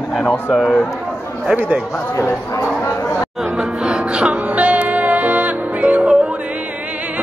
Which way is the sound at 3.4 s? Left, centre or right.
Centre.